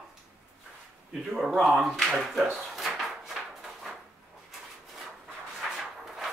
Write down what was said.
You do it wrong like this.